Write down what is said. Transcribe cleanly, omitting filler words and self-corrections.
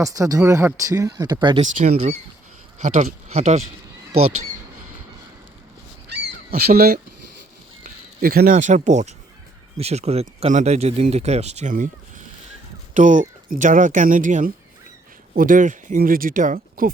রাস্তা ধরে হাঁটছি, একটা প্যাডেস্ট্রিয়ান রুট, হাঁটার পথ। আসলে এখানে আসার পর, বিশেষ করে কানাডায় যেদিন দেখে আসছি আমি, তো যারা ক্যানাডিয়ান ওদের ইংরেজিটা খুব